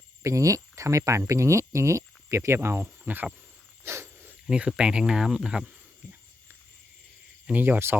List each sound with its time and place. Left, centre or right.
0.2 s speech: right
2.5 s speech: right
3.0 s speech: right
3.8 s a sound: right
4.4 s speech: centre
7.5 s cricket: right